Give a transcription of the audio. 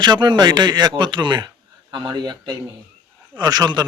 আচ্ছা, আপনার না এটাই একমাত্র মেয়ে? আমার এই একটাই মেয়ে। আর সন্তান?